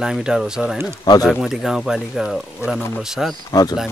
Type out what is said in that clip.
लामिटार हो सर हैन, बागमती गाउँपालिका वडा नम्बर 7।